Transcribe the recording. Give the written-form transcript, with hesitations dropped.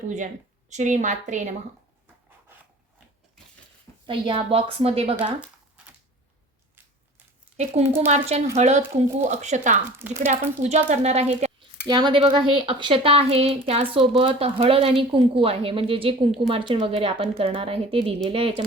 पूजन. श्री मात्रे नमः. तर या बॉक्समध्ये बघा, हे कुंकुमार्चन, हळद, कुंकू, अक्षता, जिकडे आपण पूजा करणार आहे यामध्ये बघा हे अक्षता आहे, त्यासोबत हळद आणि कुंकू आहे, म्हणजे जे कुंकुमार्चन वगैरे आपण करणार आहे ते दिलेले आहे. याच्या.